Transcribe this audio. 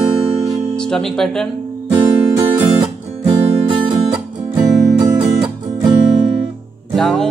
Strumming pattern. Down.